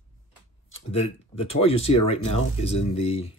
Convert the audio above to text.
The toys you see right now is in the